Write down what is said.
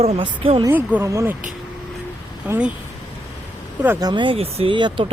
গরম আজকে, অনেক গরম, অনেক। আমি পুরা ঘামে গেছি এতটা।